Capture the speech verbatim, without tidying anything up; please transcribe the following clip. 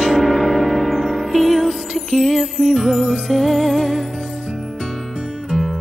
He used to give me roses.